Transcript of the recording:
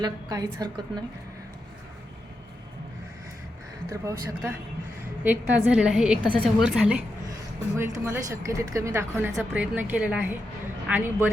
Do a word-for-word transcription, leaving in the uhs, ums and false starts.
काहीच हरकत नाही. तर पाहू शकता, एक तास झालेला आहे, एक तासाच्या वर झाले. पण होईल तुम्हाला शक्य तितकं मी दाखवण्याचा प्रयत्न केलेला आहे आणि बरे.